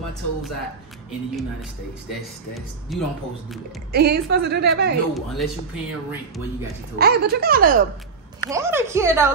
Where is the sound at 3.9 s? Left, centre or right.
Right.